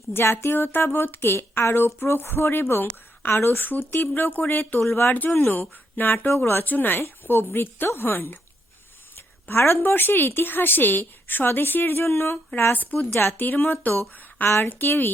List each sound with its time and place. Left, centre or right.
0.1 s a woman's voice: left
9.1 s a sound: left
9.8 s a woman's voice: left